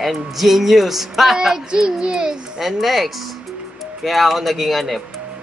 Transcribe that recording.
Am genius. You're a genius. And next, kaya ako naging ano,